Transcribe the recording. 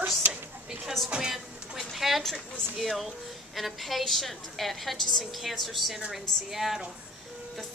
Nursing, because when Patrick was ill and a patient at Hutchinson Cancer Center in Seattle, the